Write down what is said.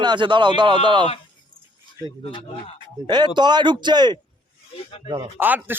আছে, দাঁড়াও দাঁড়াও দাঁড়াও, এ তলায় ঢুকছে। আর।